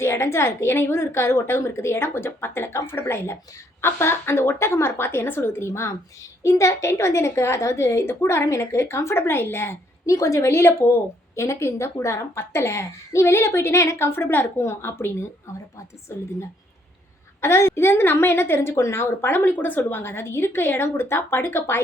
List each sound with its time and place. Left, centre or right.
0.0 s a woman's voice: left
10.1 s speech: left
10.5 s a woman's voice: left
17.4 s a woman's voice: left